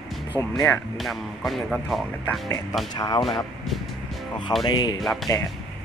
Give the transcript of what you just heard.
ผมเนี่ยนำก้อนเงินก้อนทองเนี่ยตากแดดตอนเช้านะครับ พอเขาได้รับแดด